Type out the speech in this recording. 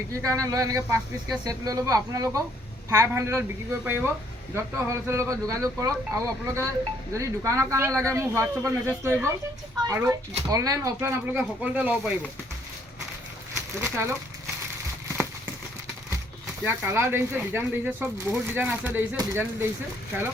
বিক্ৰীৰ কাৰণে লয়, এনেকৈ পাঁচ পিচকৈ ছেট লৈ ল'ব, আপোনালোকেও 500ত বিক্ৰী কৰিব পাৰিব। দত্ত হ'লচেলৰ লগত যোগাযোগ কৰক। আৰু আপোনালোকে যদি দোকানৰ কাৰণে লাগে, মোক হোৱাটছএপত মেছেজ কৰিব আৰু অনলাইন, অফলাইন আপোনালোকে সকলোতে ল'ব পাৰিব। সেইটো চাই লওক। ইয়াৰ কালাৰ দেখিছে, ডিজাইন দেখিছে, চব বহুত ডিজাইন আছে, দেখিছে, ডিজাইন দেখিছে, চাই লওক।